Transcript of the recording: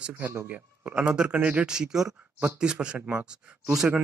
से फेल हो गया और another candidate secure 32% marks, दूसरे।